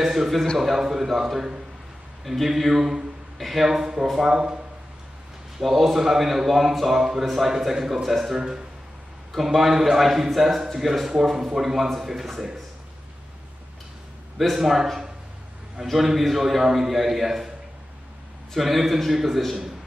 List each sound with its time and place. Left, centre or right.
0.0 s a man's voice: centre
5.6 s a man's voice: centre
8.4 s a man's voice: centre
9.3 s a man's voice: centre
14.4 s a man's voice: centre
15.9 s a man's voice: centre
18.6 s a man's voice: centre